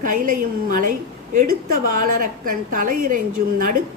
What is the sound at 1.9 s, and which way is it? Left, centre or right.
A woman's voice, right.